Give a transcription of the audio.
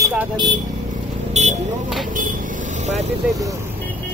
का था? 35 दे दो।